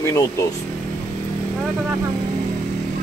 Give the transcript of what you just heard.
Minutos.